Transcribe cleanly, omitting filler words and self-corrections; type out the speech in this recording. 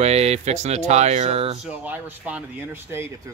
Fixing a tire. So I respond to the interstate if there's